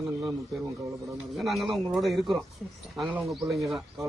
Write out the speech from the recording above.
நம்ம பேருவோம், கவலைப்படாம இருங்க. நாங்கெல்லாம் உங்களோட இருக்கிறோம். நாங்கெல்லாம் உங்க பிள்ளைங்க தான்.